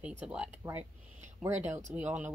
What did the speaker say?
Fade to black, right? We're adults. We all know.